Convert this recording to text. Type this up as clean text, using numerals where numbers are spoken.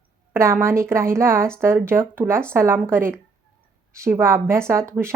प्रामाणिक राहिलास तर जग तुला सलाम करेल. शिवा अभ्यासात हुशार.